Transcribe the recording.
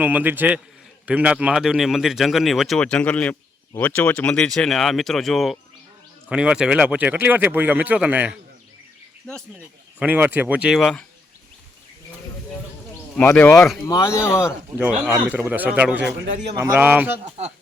મંદિર છે, ભીમનાથ મહાદેવની મંદિર, જંગલની વચ્ચોવચ્ચ મંદિર છે. ને આ મિત્રો જો ઘણી વારથી વહેલા પહોંચે. કેટલી વારથી પહોંચ્યા મિત્રો તમે? 10 મિનિટ. ઘણી વારથી પહોંચી આવ્યા. મહાદેવ હર. મહાદેવ હર. જો આ મિત્રો બધા શ્રદ્ધાળુ છે. રામ રામ.